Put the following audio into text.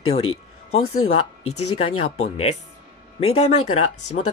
ており、本数は1時間に8本です。明大前から下高。